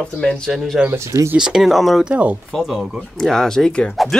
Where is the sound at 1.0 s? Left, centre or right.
Right.